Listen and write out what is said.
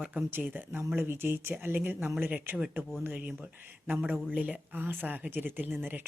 Overcome ചെയ്ത് നമ്മൾ വിജയിച്ച് അല്ലെങ്കിൽ നമ്മൾ രക്ഷപ്പെട്ടു പോകുന്നു കഴിയുമ്പോൾ നമ്മുടെ ഉള്ളിൽ ആ സാഹചര്യത്തിൽ നിന്ന്.